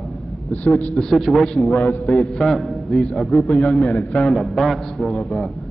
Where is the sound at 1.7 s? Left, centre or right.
Left.